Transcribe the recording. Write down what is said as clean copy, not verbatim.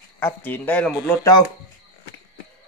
Ấp 9 đây là một lô trâu.